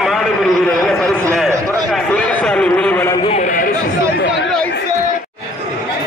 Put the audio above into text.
மாடுபிடி வீரர்கள் பரிசுல துரைசாமி மில் வழங்கும் ஒரு அரிசி.